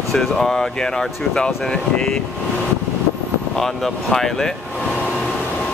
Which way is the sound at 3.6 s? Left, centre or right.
Centre.